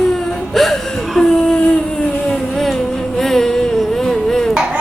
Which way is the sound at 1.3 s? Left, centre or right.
Centre.